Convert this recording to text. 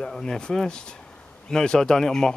That on there first. Notice I've done it on my